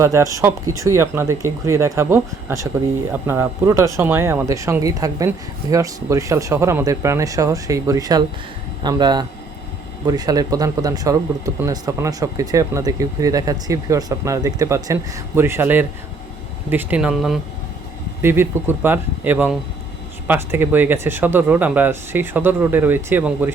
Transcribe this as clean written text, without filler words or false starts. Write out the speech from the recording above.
বাজার সব কিছুই আপনাদেরকে ঘুরিয়ে দেখাবো। আশা করি আপনারা পুরোটা সময় আমাদের সঙ্গেই থাকবেন। ভিউয়ার্স, বরিশাল শহর আমাদের প্রাণের শহর। সেই বরিশাল আমরা বরিশালের প্রধান প্রধান সড়ক, গুরুত্বপূর্ণ স্থাপনা সব কিছুই আপনাদেরকে ঘুরিয়ে দেখাচ্ছি। ভিউয়ার্স, আপনারা দেখতে পাচ্ছেন বরিশালের দৃষ্টিনন্দন বিবির পুকুর পাড় এবং পাশ থেকে বয়ে গেছে সদর রোড। আমরা সেই সদর রোডে রয়েছি এবং।